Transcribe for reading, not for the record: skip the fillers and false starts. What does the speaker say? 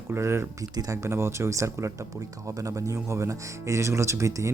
সার্কুলারের ভিত্তি থাকবে না বা হচ্ছে ওই সার্কুলারটা পরীক্ষা হবে না বা নিয়োগ হবে না, এই জিনিসগুলো হচ্ছে ভিত্তিহীন।